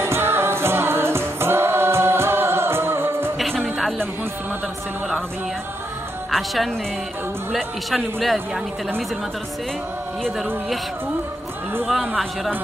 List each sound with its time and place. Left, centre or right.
0.0 s music: right
3.3 s music: centre
6.3 s a man's voice: centre
10.2 s a man's voice: centre
11.8 s a man's voice: centre